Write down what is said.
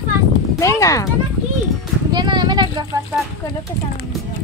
Venga. Están aquí. Diana, dame las gafas para coger los que se han hundido.